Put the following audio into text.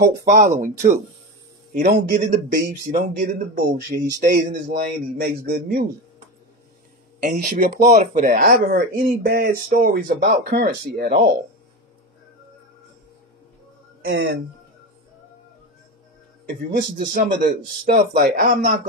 Cult following too. He don't get into beefs. He don't get into bullshit. He stays in his lane. He makes good music. And he should be applauded for that. I haven't heard any bad stories about Curren$y at all. And if you listen to some of the stuff, like, I'm not